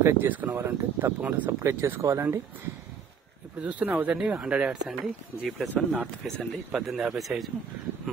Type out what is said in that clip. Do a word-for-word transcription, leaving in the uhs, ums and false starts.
Subscribe చేసుకున్న వాళ్ళంటే తప్పకుండా సబ్స్క్రైబ్ చేసుకోవాలండి. ఇప్పుడు చూస్తున్న హౌస్ అండి హండ్రెడ్ యార్డ్స్ అండి, G plus one north face అండి, పద్దెనిమిది యాభై సైజు.